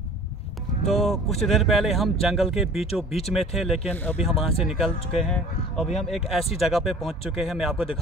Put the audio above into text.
तो कुछ देर पहले हम जंगल के बीचों बीच में थे, लेकिन अभी हम वहाँ से निकल चुके हैं। अभी हम एक ऐसी जगह पे पहुँच चुके हैं, मैं आपको दिखा।